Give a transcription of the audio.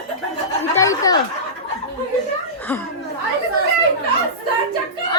इथं इथं.